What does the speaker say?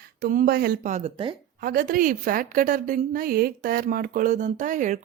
ತುಂಬ ಹೆಲ್ಪ್ ಆಗುತ್ತೆ. ಹಾಗಾದರೆ ಈ ಫ್ಯಾಟ್ ಕಟರ್ ಡ್ರಿಂಕ್ನ ಹೇಗೆ ತಯಾರು ಮಾಡ್ಕೊಳ್ಳೋದು ಅಂತ.